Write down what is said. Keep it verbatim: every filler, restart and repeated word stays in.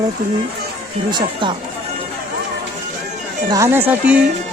तुम्ही फिरू शकता. राहण्यासाठी.